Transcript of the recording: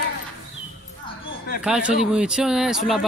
Calcio di punizione sulla